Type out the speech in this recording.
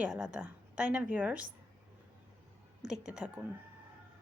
আলাদা, তাই না ভিউয়ার্স? দেখতে থাকুন।